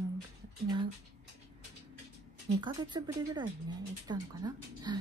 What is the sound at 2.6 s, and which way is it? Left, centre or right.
Speech, centre.